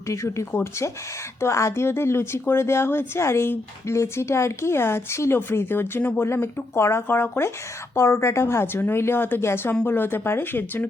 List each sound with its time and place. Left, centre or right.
0.1 s a woman's voice: left